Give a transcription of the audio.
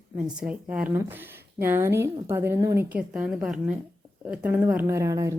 മനസ്സിലായി. കാരണം ഞാൻ 11 മണിക്ക് എത്തണമെന്ന് പറഞ്ഞ ഒരാളായിരുന്നു.